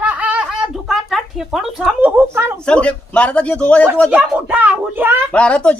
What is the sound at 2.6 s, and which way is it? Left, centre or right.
A man's voice, centre.